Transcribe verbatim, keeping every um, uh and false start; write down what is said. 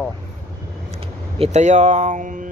Ito yung